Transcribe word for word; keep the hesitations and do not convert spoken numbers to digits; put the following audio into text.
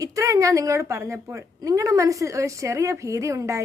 ഇത്രയും ഞാൻ നിങ്ങളോട് പറഞ്ഞപ്പോൾ നിങ്ങളുടെ മനസ്സിൽ ഒരു ചെറിയ ഭീതി ഉണ്ടായി.